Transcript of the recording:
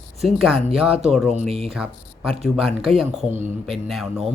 ซึ่งการย่อตัวลงนี้ครับ ปัจจุบันก็ยังคงเป็นแนวโน้ม